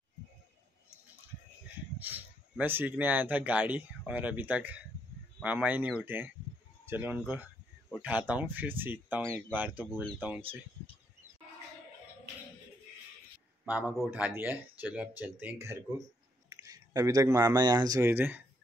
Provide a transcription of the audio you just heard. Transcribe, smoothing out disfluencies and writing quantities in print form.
मैं सीखने आया था गाड़ी और अभी तक मामा ही नहीं उठे हैं। चलो उनको उठाता हूँ, फिर सीखता हूँ एक बार तो बोलता हूँ उनसे। मामा को उठा दिया है, चलो अब चलते हैं घर को। अभी तक मामा यहाँ सोए थे।